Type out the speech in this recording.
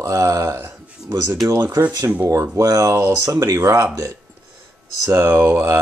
Was a dual encryption board. Well, somebody robbed it. So